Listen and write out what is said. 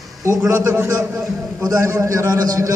او گڑا تا گڈا پدا اینو کہ ہرا ہرا سیٹ۔